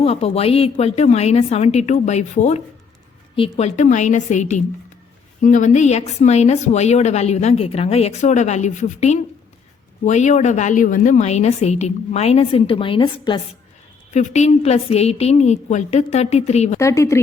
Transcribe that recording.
அப்போ y equal to minus 72 by 4 equal to minus 18. இங்கே வந்து எக்ஸ் மைனஸ் ஒய்யோட வேல்யூ தான் கேட்குறாங்க. எக்ஸோட வேல்யூ 15, ஒய்யோட வேல்யூ வந்து minus 18. Minus into minus plus. 15 plus 18 equal to 33. 33.